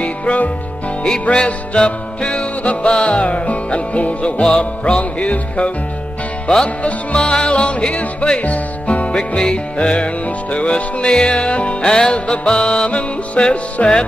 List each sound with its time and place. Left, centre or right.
0.0 s music: left
7.2 s music: left